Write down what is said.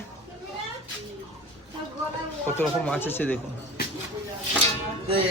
কত রকম মাছ আছে দেখুন।